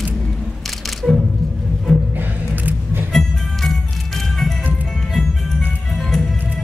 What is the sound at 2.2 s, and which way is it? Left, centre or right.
Music, right.